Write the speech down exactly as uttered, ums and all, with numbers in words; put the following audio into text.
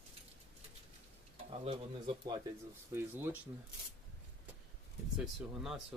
Але вони заплатять за свої злочини. І це всього-навсього.